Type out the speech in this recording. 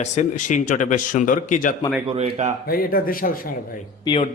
আসছেন, শিং চটে বেশ সুন্দর। কি জাত মানে গরু এটা? ভাই এটা দেশাল ষাঁড় ভাই। পিওর।